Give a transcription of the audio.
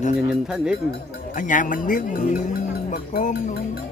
Nhìn thấy biết. Ở nhà mình biết bà con.